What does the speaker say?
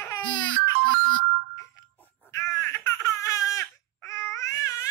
(no speech)